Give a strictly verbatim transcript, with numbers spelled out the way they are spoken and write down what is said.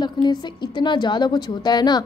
रखने से इतना ज़्यादा कुछ होता है ना।